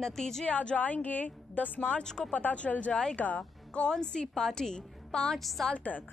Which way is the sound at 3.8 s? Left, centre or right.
Left.